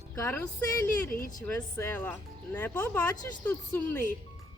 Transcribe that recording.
Каруселі річ весела, не побачиш тут сумних.